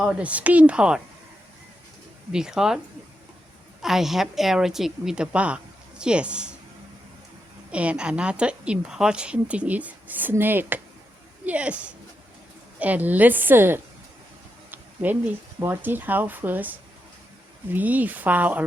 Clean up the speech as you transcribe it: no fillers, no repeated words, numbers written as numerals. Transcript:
The screen pot because I have allergic with the bug. Yes. And another important thing is snake. Yes. And lizard. When we bought this house first, we found a